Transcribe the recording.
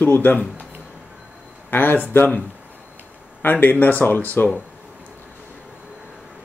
Through them, as them, and in us also.